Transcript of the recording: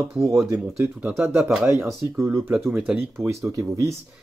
Pour démonter tout un tas d'appareils, ainsi que le plateau métallique pour y stocker vos vis.